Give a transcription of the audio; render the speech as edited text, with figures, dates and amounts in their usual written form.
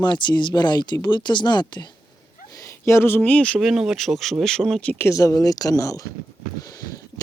Інформації збирайте і будете знати. Я розумію, що ви новачок, що ви щойно тільки завели канал.